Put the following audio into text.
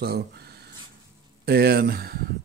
And